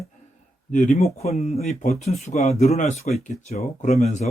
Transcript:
이제 리모컨의 버튼 수가 늘어날 수가 있겠죠. 그러면서.